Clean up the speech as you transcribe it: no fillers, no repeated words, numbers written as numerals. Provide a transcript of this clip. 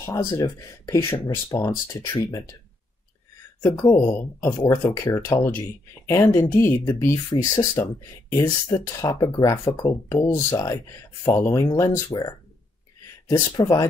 Positive patient response to treatment. The goal of orthokeratology, and indeed the BeFree system, is the topographical bullseye following lens wear. This provides